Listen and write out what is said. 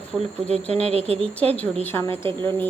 ফুল পুজোর জন্য রেখে দিচ্ছে, ঝুড়ি সমেত এগুলো নিয়ে।